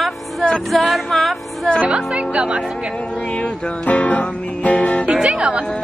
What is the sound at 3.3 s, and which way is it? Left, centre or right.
Music, centre.